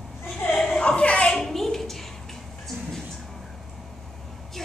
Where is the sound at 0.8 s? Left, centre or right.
Left.